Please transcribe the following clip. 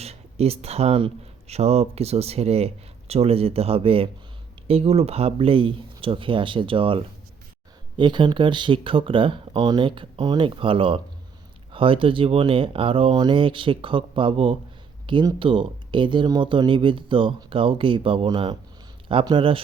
স্থান সব কিছু ছেড়ে চলে যেতে হবে। এগুলো ভাবলেই চোখে আসে জল। এখানকার শিক্ষকরা অনেক অনেক ভালো। হয়তো জীবনে আরও অনেক শিক্ষক পাবো, কিন্তু এদের মতো নিবেদিত কাউকেই পাবো না। আপনারা।